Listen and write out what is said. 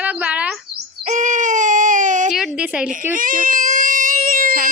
बघ बाळा, cute दिसायली, cute cute. छान.